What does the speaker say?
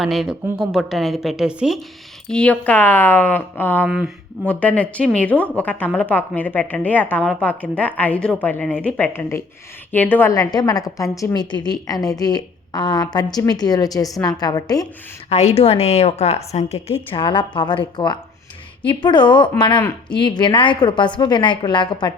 అనేది కుంకుమ బొట్టు అనేది పెట్టేసి ఈ యొక్క ముద్దనొచ్చి మీరు ఒక తమలపాకు మీద పెట్టండి. ఆ తమలపాకు కింద 5 రూపాయలు అనేది పెట్టండి. ఎందువల్లంటే మనకు పంచమి తిథి అనేది పంచమి తిథిలో చేస్తున్నాం కాబట్టి 5 అనే ఒక సంఖ్యకి చాలా పవర్ ఎక్కువ. ఇప్పుడు మనం ఈ వినాయకుడు పసుపు వినాయకుడు లాగా.